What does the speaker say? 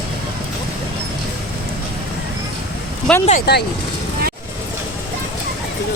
बंद आहे ताई.